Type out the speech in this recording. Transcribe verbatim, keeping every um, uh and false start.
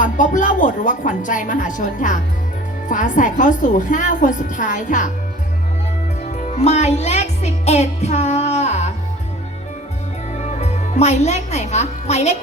Popular Vote หรือว่าขวัญใจมหาชนค่ะ ฟ้าใสเข้าสู่ ห้า คนสุดท้ายค่ะ หมายเลข สิบเอ็ด ค่ะ หมายเลขไหนคะ หมายเลข